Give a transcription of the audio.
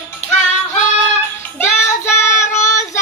Ha, ho, dal, za, ro, za.